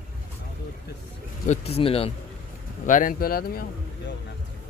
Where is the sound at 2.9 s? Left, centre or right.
Left.